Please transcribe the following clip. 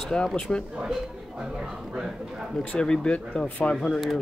Establishment. Looks every bit of 500 years.